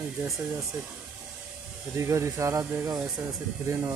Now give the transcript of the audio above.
जैसे जैसे रिगर इशारा देगा वैसे वैसे क्रेन।